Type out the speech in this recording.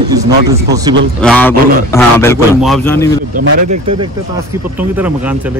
Is not responsible. हाँ बिल्कुल। मुआवजा नहीं मिले। हमारे देखते देखते ताश की पत्तों की तरह मकान चले।